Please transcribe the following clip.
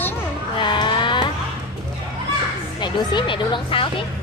เหรอ ไหนดูซิไหนดูรองเท้าสิ